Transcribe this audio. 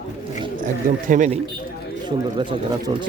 একদম থেমে নেই, সুন্দর বেচা কেনা চলছে।